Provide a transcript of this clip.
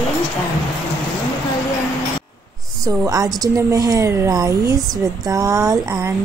And हमने dinner में खा लिया है। सो आज डिनर में है rice with dal and.